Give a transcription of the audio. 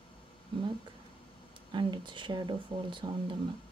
Mug and its shadow falls on the mug.